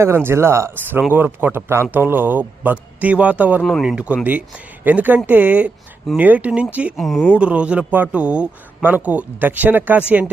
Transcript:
విజయనగరం జిల్లా శృంగవరపుకోట ప్రాంతంలో భక్తి వాతావరణం నిండుకుంది. ఎందుకంటే నేటి నుంచి 3 రోజుల పాటు మనకు దక్షిణ కాశీ అంటే